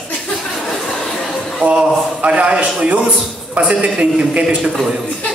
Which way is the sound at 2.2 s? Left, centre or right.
Right.